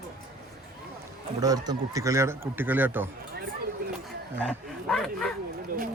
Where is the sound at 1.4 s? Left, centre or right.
Centre.